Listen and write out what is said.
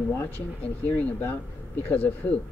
Watching and hearing about because of who?